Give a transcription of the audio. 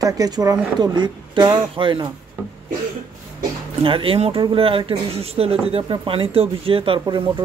থাকে, চোরামুক্ত লিকটা হয় না। আর এই মোটরগুলোর আরেকটা বিশেষত্ব হলো, যদি আপনার পানিতেও ভিজে তারপরে মোটর।